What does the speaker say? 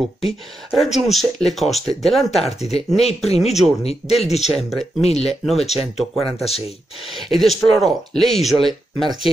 Gruppi raggiunse le coste dell'Antartide nei primi giorni del dicembre 1946 ed esplorò le isole Marchesi.